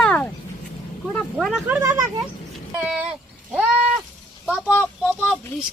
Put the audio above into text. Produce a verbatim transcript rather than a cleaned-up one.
આવે ખોટા ભોય રખડતા હતા કે? એ હે પાપા પાપા.